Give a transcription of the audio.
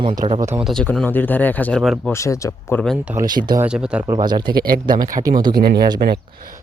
মন্ত্রটা প্রথমত যে কোনো নদীর ধারে 1000 বার বসে জপ করবেন, তাহলে সিদ্ধ হয়ে যাবে। তারপর বাজার থেকে এক দামে খাঁটি মধু কিনে নিয়ে আসবেন। এক